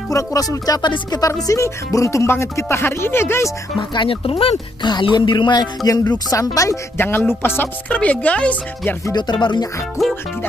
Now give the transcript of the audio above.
Kura-kura sulcata di sekitar sini. Beruntung banget kita hari ini ya guys. Makanya teman, kalian di rumah yang duduk santai, jangan lupa subscribe ya guys, biar video terbarunya aku tidak